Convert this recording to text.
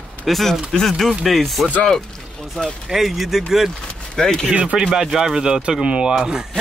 This is Doof Days. What's up? What's up? Hey, you did good. Thank you. He's a pretty bad driver though. It took him a while.